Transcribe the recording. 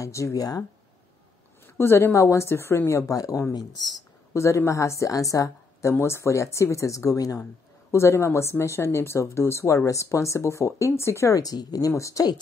Nigeria. Uzodinma wants to frame you up by all means. Uzodinma has to answer the most for the activities going on. Uzodinma must mention names of those who are responsible for insecurity in Imo State.